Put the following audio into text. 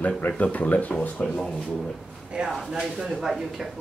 Rectal prolapse was quite long ago, right? Yeah, now he's going to bite you, careful.